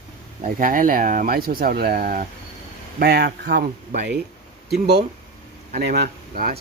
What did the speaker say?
Đại khái là máy số sau là 30794 anh em ha. Đó.